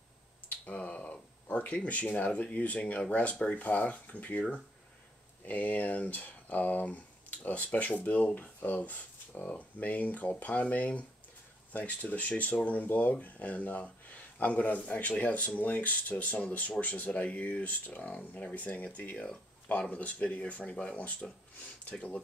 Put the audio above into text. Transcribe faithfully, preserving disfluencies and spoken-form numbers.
uh, arcade machine out of it using a Raspberry Pi computer and um, a special build of uh, MAME called PiMAME, thanks to the Shea Silverman blog. And uh, I'm gonna actually have some links to some of the sources that I used um, and everything at the uh, bottom of this video for anybody that wants to take a look.